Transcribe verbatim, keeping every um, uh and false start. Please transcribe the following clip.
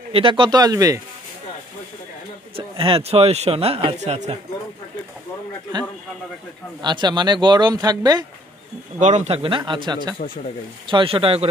এটা কত আসবে? হ্যাঁ ছয়শো না? আচ্ছা আচ্ছা, হ্যাঁ আচ্ছা, মানে গরম থাকবে, গরম থাকবে না? আচ্ছা আচ্ছা, ছয়শো টাকা করে।